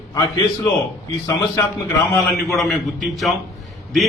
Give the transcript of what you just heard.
ఆ కేసులో ఈ సమస్యాత్మక గ్రామాలన్నీ కూడా మేము గుర్తించాం. దీని